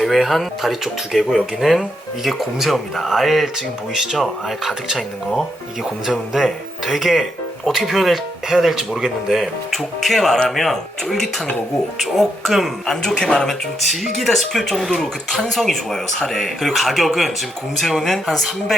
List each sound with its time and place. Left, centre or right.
0.0 s speech: centre
13.1 s speech: centre
13.9 s speech: centre